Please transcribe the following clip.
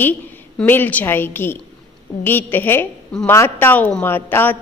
मिल जाएगी। गीत है, माता ओ माता।